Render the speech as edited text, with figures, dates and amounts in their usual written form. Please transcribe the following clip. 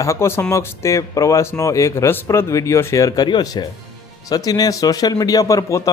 ચાહકો સમક્ષ તે પ્રવાસનો એક રસપ્રદ વિડીયો શેર કર્યો છે. સચિને સોશિયલ મીડિયા પર પોતાના